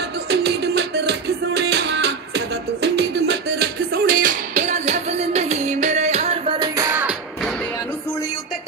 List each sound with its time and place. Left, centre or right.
0.3 s music: right; by 7.5 s centre